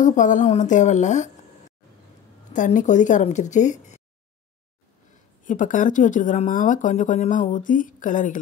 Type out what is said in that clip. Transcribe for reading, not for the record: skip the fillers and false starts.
பதெல்லாம் ஒன்றும் தேவையில்ல. தண்ணி கொதிக்க ஆரம்பிச்சிருச்சு. இப்போ கரைச்சி வச்சுருக்கிற மாவை கொஞ்சம் கொஞ்சமாக ஊற்றி கிளறிக்கலாம்.